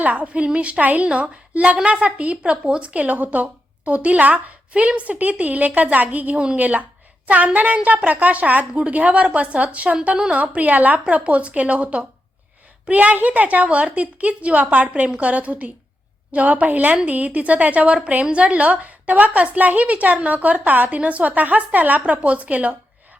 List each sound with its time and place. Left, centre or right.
0.0 s a woman's voice: right